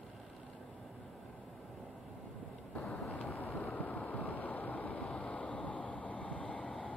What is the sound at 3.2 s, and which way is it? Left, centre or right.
Vehicle, left.